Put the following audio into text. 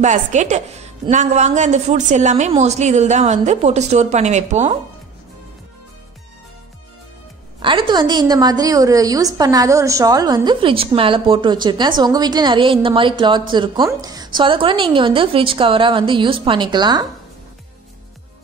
Basket. நாங்கள் வாங்க அந்த ஃப்ரூட்ஸ் எல்லாமே மோஸ்ட்லி இதில் தான் வந்து போட்டு ஸ்டோர் பண்ணி வைப்போம். அடுத்து வந்து இந்த மாதிரி ஒரு யூஸ் பண்ணாத ஒரு ஷால் வந்து ஃப்ரிட்ஜ்க்கு மேலே போட்டு வச்சுருக்கேன். ஸோ உங்கள் வீட்டில் நிறைய இந்த மாதிரி கிளாத்ஸ் இருக்கும். ஸோ அதை கூட நீங்கள் வந்து ஃப்ரிட்ஜ் கவராக வந்து யூஸ் பண்ணிக்கலாம்.